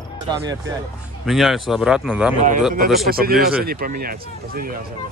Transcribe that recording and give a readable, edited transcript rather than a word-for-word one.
Там я опять. Меняются обратно, да? Мы подошли поближе. Раз они поменяются. Последний раз.